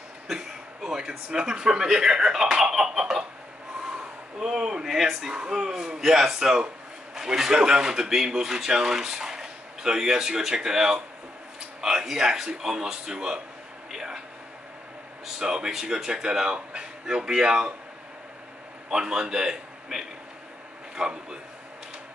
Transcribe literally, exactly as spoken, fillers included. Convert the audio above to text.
Oh, I can smell it from here. Oh, nasty. Oh. Yeah, so we just got done with the Bean Boozled challenge. So you guys should go check that out. Uh, he actually almost threw up. Yeah. So make sure you go check that out. It'll be out on Monday. Maybe. Probably.